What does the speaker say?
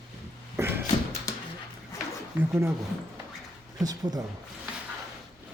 여권하고 패스포트하고.